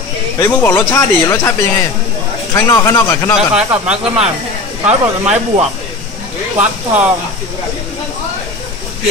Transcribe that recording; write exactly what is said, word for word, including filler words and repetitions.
เฮ้ยมึงบอกรสชาติดิรสชาติเป็นยังไง ข้างนอกข้างนอกก่อนข้างนอกก่อน คล้ายๆกับมัสมั่นคล้ายผลไม้บวบ ฟักทอง